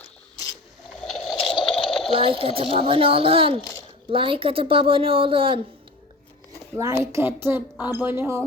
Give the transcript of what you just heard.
Like atıp abone olun. Like atıp abone olun. Like atıp abone olun.